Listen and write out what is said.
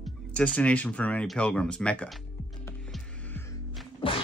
Destination for many pilgrims, Mecca.